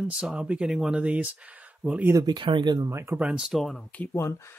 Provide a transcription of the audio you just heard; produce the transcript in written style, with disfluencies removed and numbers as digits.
So I'll be getting one of these. We'll either be carrying it in the microbrand store and I'll keep one,